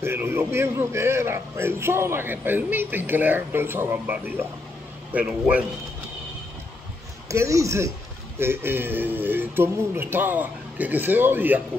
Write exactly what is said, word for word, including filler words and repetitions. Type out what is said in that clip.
Pero yo pienso que era personas que permiten que le hagan toda esa barbaridad. Pero bueno, ¿qué dice? Eh, eh, todo el mundo estaba, que, que se oía.